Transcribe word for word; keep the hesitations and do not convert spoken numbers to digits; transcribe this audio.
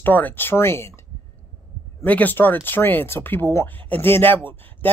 Start a trend. Make it start a trend so people want, and then that will that.